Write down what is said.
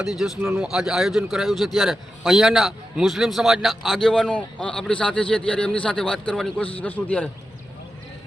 જશ્નનું આજ આયોજન કરાયું છે, ત્યારે અહીંયાના મુસ્લિમ સમાજના આગેવાનો આપણી સાથે છે, ત્યારે એમની સાથે વાત કરવાની કોશિશ કરશું ત્યારે.